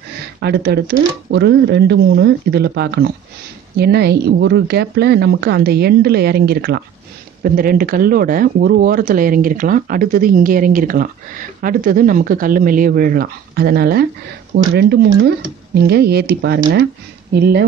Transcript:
அடுத்தடுத்து ஒரு 2-3 இதில் பார்க்கணும். ஏன்னா ஒரு கேப்பில் நமக்கு அந்த எண்டில் இறங்கியிருக்கலாம். இப்போ இந்த ரெண்டு கல்லோட ஒரு ஓரத்தில் இறங்கியிருக்கலாம், அடுத்தது இங்கே இறங்கியிருக்கலாம், அடுத்தது நமக்கு கல் மேலேயே விழலாம். அதனால் ஒரு 2-3 நீங்கள் ஏற்றி பாருங்கள். இல்லை.